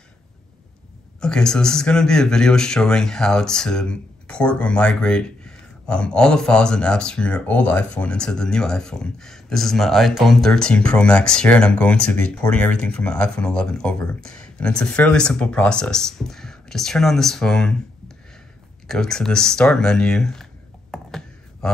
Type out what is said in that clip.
Okay, so this is going to be a video showing how to port or migrate all the files and apps from your old iPhone into the new iPhone. This is my iPhone 13 Pro Max here, and I'm going to be porting everything from my iPhone 11 over. And it's a fairly simple process. I just turn on this phone, go to the start menu.